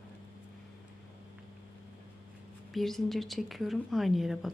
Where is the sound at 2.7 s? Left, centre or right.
Centre.